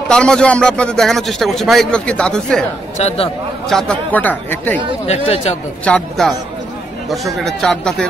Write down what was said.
তার মাঝেও আমরা আপনাদের দেখানোর চেষ্টা করছি। ভাই, এগুলো কি দাঁত হচ্ছে? চার দাঁত। চার দাঁত। কটা? একটাই? একটাই চার দাঁত। চার দাঁত। দর্শক, এটা চার দাঁতের।